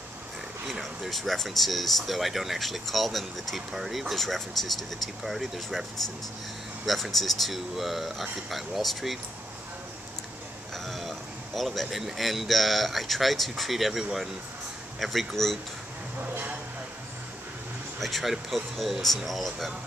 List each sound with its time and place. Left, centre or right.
0.7 s speech: centre
10.9 s speech: centre
16.2 s speech: right
18.0 s speech: centre